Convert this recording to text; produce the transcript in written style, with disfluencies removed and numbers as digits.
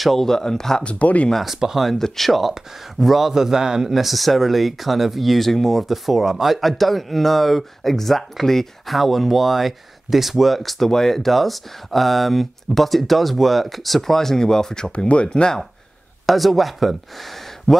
Shoulder and perhaps body mass behind the chop rather than necessarily kind of using more of the forearm. I don't know exactly how and why this works the way it does, but it does work surprisingly well for chopping wood. Now, as a weapon, well,